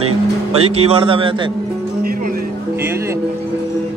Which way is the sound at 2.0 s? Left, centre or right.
Right.